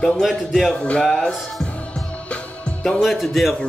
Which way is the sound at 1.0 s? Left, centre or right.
Centre.